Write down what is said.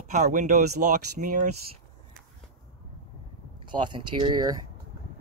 Power windows, locks, mirrors, cloth interior.